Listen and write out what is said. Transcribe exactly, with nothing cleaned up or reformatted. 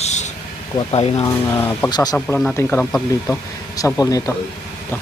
Kuha tayo ng uh, pagsasampulan natin kalampag dito. Sample nito. Ito.